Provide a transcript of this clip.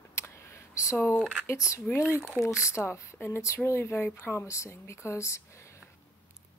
So it's really cool stuff, and it's really very promising because